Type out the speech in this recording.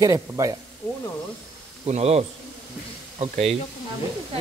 ¿Quieres? Pues vaya. 1, 2. 1, 2. Ok.